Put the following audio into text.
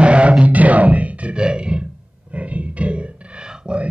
Have you tell me today? And he did. Well,